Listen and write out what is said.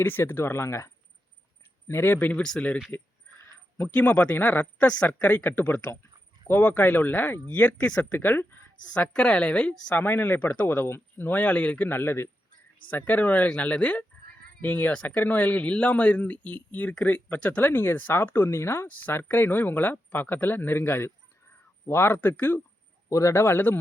சேர்த்துட்டு வரலாங்க. நிறைய பெனிஃபிட்ஸ் இதில் இருக்குது. முக்கியமாக பார்த்தீங்கன்னா ரத்த சர்க்கரை கட்டுப்படுத்தும். கோவக்காயில் உள்ள இயற்கை சத்துக்கள் சர்க்கரை அளவை சமநிலைப்படுத்த உதவும். நோயாளிகளுக்கு நல்லது. சர்க்கரை நோயாளிகளுக்கு நல்லது. நீங்கள் சர்க்கரை நோயாளிகள் இல்லாமல் இருக்கிற பட்சத்தில் நீங்கள் இதை சாப்பிட்டு வந்தீங்கன்னா சர்க்கரை நோய் உங்களை பக்கத்தில் நெருங்காது. வாரத்துக்கு ஒரு தடவை அல்லது.